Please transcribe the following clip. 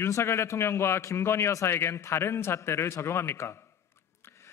윤석열 대통령과 김건희 여사에겐 다른 잣대를 적용합니까?